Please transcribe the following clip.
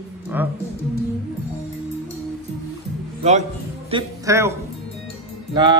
Đó. Rồi tiếp theo là.